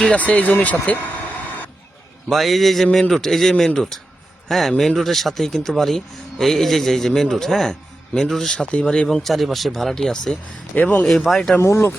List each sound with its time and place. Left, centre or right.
0.1 s speech: left
2.3 s a man's voice: centre
9.0 s speech: centre
10.8 s speech: left
11.3 s speech: centre
11.6 s speech: left